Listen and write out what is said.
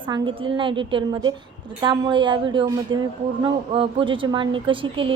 सांगितलेलं नाही डिटेलमध्ये, तर त्यामुळे या व्हिडिओमध्ये मी पूर्ण पूजेची मांडणी कशी केली.